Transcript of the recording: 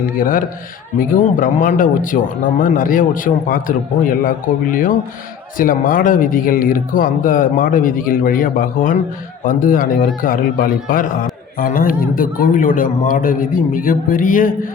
செல்கிறார். மிகவும் பிரம்மாண்ட உற்சவம். நம்ம நிறைய உற்சவம் பார்த்துருப்போம். எல்லா கோவில்லையும் சில மாட வீதிகள் இருக்கும். அந்த மாட வீதிகள் வழியாக பகவான் வந்து அனைவருக்கும் அருள் பாலிப்பார். ஆனால் இந்த கோவிலோட மாட வீதி மிகப்பெரிய.